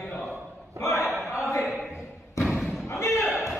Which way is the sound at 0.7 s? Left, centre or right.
Left.